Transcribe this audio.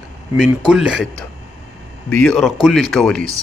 من كل حتة، بيقرأ كل الكواليس.